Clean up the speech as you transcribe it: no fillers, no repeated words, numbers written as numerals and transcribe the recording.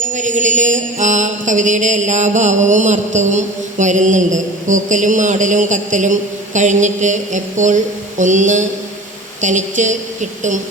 വരികളിൽ ആ കവിതയുടെ എല്ലാ ഭാവവും അർത്ഥവും വരുന്നുണ്ട്. പൂക്കലും ആടലും കത്തലും കഴിഞ്ഞിട്ട് എപ്പോൾ ഒന്ന് തനിച്ച് കിട്ടും.